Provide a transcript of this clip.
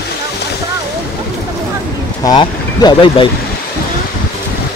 Ha? Yeah, bye-bye.